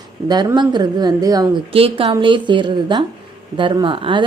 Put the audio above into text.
தர்மங்கிறது வந்து அவங்க கேட்காமலே செய்கிறது தான் தர்மம். அதை.